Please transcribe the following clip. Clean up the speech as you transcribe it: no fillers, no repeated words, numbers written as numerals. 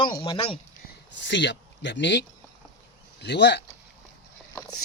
ต้องมานั่ง เสียบแบบนี้ หรือว่า